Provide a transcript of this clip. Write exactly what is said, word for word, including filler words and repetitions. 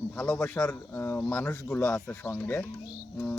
ভালোবাসার আহ, মানুষগুলো আছে সঙ্গে। উম,